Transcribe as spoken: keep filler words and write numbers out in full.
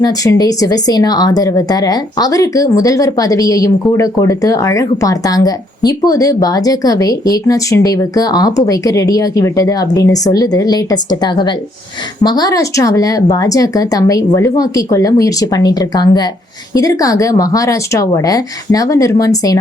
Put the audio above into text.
ஏக்நாத் ஷிண்டே சிவசேனா ஆதரவு தர அவருக்கு முதல்வர் பதவியையும் கூட கொடுத்து அழகு பார்த்தாங்க. இப்போது பாஜகவே ஏக்நாத் ஷிண்டேவுக்கு ஆப்பு வைக்க ரெடியாகிவிட்டது அப்படின்னு சொல்லுது லேட்டஸ்ட் தகவல். மகாராஷ்டிராவில் பாஜக தம்மை வலுவாக்கி கொள்ள முயற்சி பண்ணிட்டு இருக்காங்க. இதற்காக மகாராஷ்டிராவோட நவநிர்மாண் சேனா.